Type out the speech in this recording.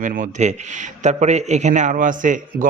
এর মধ্যে। তারপরে এখানে আরও আছে।